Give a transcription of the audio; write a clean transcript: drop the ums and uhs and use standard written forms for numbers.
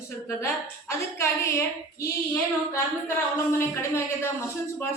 ಇರ್ತದ. ಅದಕ್ಕಾಗಿ ಈ ಏನು ಕಾರ್ಮಿಕರ ಅವಲಂಬನೆ ಕಡಿಮೆ ಆಗ್ಯದ, ಮಷಿನ್ಸ್ ಭಾಳ.